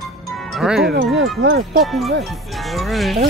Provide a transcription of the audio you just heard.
All right. The corner here is not fucking wet. All right.